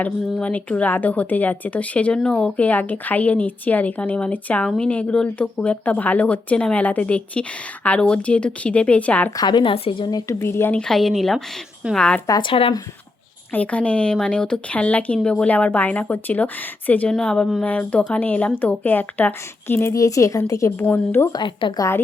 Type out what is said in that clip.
মানে একটু রাতও হতে যাচ্ছে, তো সেজন্য ওকে আগে খাইয়ে নিচ্ছি। আর এখানে মানে chowmein egg roll তো খুব একটা ভালো হচ্ছে না মেলাতে দেখছি, আর ওর যেহেতু খিদে পেয়েছে আর খাবে না, সেজন্য একটু বিরিয়ানি খাইয়ে নিলাম। আর তাছাড়া এখানে মানে ও তো খেলনা কিনবে বলে আবার বায়না করছিল, সেজন্য আবার দোকানে এলাম, তো ওকে একটা কিনে দিয়েছি এখান থেকে বন্দুক, একটা গাড়ি।